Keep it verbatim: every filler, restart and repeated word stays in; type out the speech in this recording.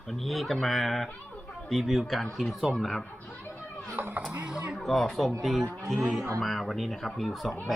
วันนี้จะมา รีวิวการกินส้มนะครับ ก็ส้มที่ที่เอามาวันนี้นะครับ มีอยู่สองแบบ